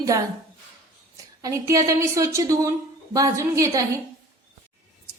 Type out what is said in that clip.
डाळ आणि ती आता मी स्वच्छ धुवून भाजून घेत आहे.